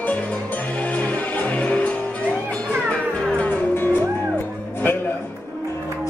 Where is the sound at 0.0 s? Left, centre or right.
Left.